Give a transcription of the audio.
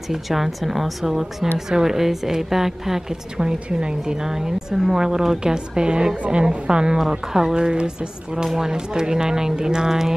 Johnson also looks new. So it is a backpack. It's $22.99. Some more little Guess bags and fun little colors. This little one is $39.99.